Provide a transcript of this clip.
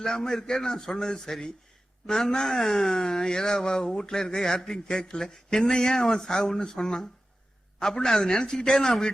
இல்லாம இருக்க நான் சொன்னது சரி. நான் தான் ஏதாவது வீட்டில் இருக்க யார்ட்டையும் கேட்கல, என்ன ஏன் அவன் சாவுன்னு சொன்னான் அப்படின்னு அதை நினைச்சுக்கிட்டே நான்.